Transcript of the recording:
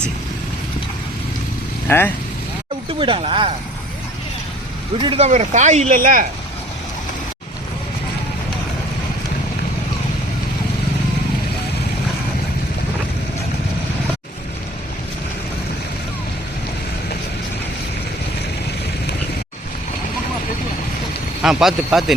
ஆ விட்டு போயிட்டாங்களா? விட்டுட்டு தான் போயிடுற. தாய் இல்லைல்ல. ஆ, பார்த்து பார்த்து.